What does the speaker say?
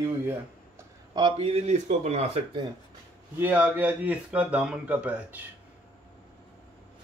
हुई है, आप इजीली इसको बना सकते हैं। ये आ गया जी इसका दामन का पैच।